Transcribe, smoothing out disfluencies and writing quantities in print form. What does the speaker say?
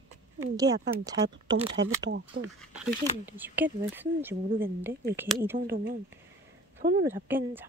이게 약간 너무 잘 붙어갖고 조심해야 돼. 집게를 왜 쓰는지 모르겠는데 이렇게 이 정도면 손으로 잡기는.